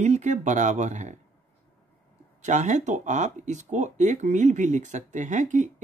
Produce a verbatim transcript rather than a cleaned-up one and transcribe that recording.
मील के बराबर है। चाहे तो आप इसको एक मील भी लिख सकते हैं कि।